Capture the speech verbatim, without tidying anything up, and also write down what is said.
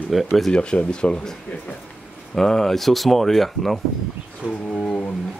Where, where's the Yorkshire? This fellow. Yeah, yeah. Ah, it's so small already ah, now. So.